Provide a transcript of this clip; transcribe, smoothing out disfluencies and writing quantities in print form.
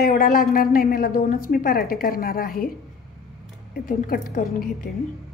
एवढा लागणार नाही मला, दोनच मी पराठे करणार आहे. इथून कट करून घेते मी.